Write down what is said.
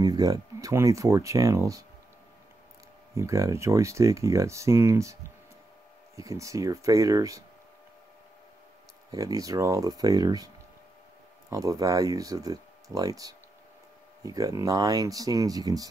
You've got 24 channels. You've got a joystick, you got scenes. You can see your faders. These are all the faders, all the values of the lights. You've got 9 scenes you can